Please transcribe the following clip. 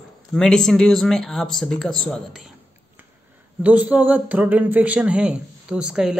Medicine reviews में आप सभी का स्वागत है। दोस्तों, अगर थ्रोट इन्फेक्शन है तो उसका इलाज।